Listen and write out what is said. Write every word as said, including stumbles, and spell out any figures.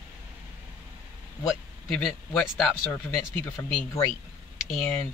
What prevent, what stops or prevents people from being great. And